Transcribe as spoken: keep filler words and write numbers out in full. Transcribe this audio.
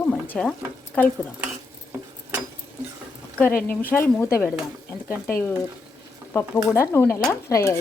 మంచిగా కలుపుదాం. ఒక రెండు నిమిషాలు మూత పెడదాం, ఎందుకంటే పప్పు కూడా నూనెలా ఫ్రై.